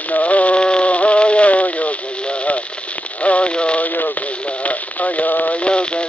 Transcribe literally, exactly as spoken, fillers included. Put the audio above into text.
No yo yo gela, yo yo gela, yo yo.